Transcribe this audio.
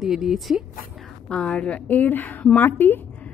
দিয়ে দিয়েছি। আর এর মাটি